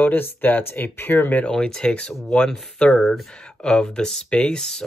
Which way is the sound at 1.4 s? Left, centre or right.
Centre.